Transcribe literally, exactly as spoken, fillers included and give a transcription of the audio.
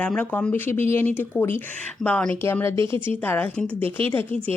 আমরা কম বেশি বিরিয়ানিতে করি বা অনেকে আমরা দেখেছি, তারা কিন্তু দেখেই থাকি যে।